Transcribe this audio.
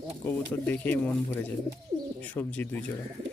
কবুতর দেখেই মন ভরে যাবে। সবজি দুই জোড়া।